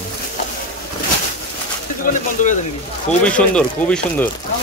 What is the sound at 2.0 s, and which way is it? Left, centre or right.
Speech, left.